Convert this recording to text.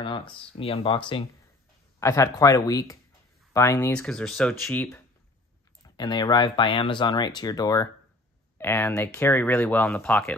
Knox, me unboxing. I've had quite a week buying these because they're so cheap and they arrive by Amazon right to your door and they carry really well in the pocket.